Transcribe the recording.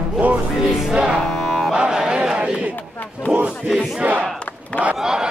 Justicia para Elari. Justicia.